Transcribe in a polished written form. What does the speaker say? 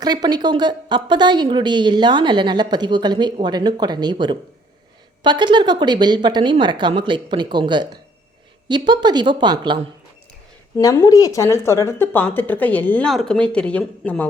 Subscribe பண்ணிக்கோங்க. அப்போ தான் எங்களுடைய எல்லா நல்ல நல்ல பதிவுகளுமே உடனுக்குடனே வரும். பக்கத்தில் இருக்கக்கூடிய பெல் பட்டனை மறக்காமல் கிளிக் பண்ணிக்கோங்க. இப்போ பதிவை பார்க்கலாம். நம்முடைய சேனல் தொடர்ந்து பார்த்துட்டு இருக்க எல்லாருக்குமே தெரியும், நம்ம